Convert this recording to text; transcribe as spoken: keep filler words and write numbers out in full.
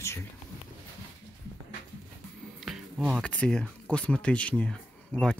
В акції косметичні ватні.